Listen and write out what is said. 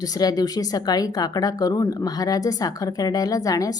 दुसऱ्या दिवशी सकाळी काकडा करून महाराज साखरखेर्ड्याला जाण्यास.